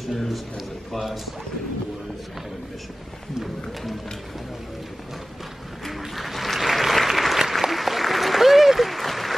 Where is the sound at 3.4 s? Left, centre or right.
Centre.